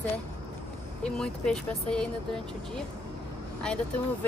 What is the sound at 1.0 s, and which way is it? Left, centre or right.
Speech, centre.